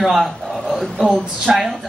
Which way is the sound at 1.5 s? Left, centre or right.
Centre.